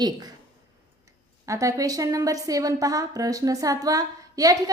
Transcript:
1. आता question number 7 पहा, प्रश्न सातवा. या ठिकाणी.